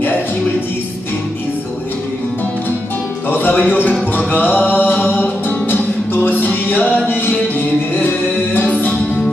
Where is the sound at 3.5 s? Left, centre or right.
Left.